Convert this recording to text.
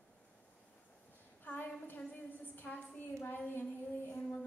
Hi, I'm Mackenzie. This is Cassie, Riley, and Haley, and we're